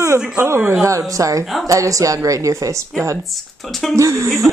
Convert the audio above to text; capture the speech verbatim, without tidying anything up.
Oh my god, I'm sorry. Oh, I just yawned right in your face. Go ahead. It's completely fine.